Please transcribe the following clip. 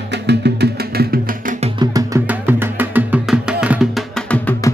(no speech)